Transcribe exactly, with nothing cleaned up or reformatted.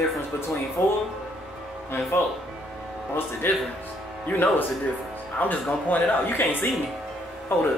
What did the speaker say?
Difference between four and four. What's the difference? You know it's a difference. I'm just gonna point it out. You can't see me. Hold up.